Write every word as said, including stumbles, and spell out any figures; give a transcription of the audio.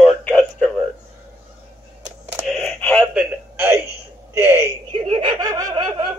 Customer. Have an ice day.